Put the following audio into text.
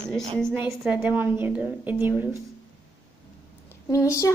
Bilirsiniz. Neyse, devam ediyoruz. Minişi.